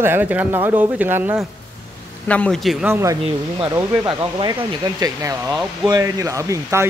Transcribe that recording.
Có thể là Trần Anh nói đối với Trần Anh á, 50 triệu nó không là nhiều, nhưng mà đối với bà con cô bác có những anh chị nào ở quê như là ở miền Tây.